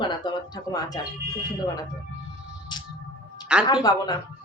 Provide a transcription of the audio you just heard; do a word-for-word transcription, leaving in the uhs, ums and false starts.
বানাতো আমার ঠাকুমা আচার, খুব সুন্দর বানাতো। আর আর কি? পাবো না।